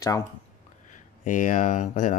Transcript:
Trong thì có thể nói.